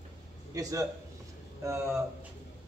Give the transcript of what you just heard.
그래서